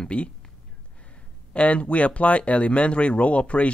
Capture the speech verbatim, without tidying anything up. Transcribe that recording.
B, and we apply elementary row operations.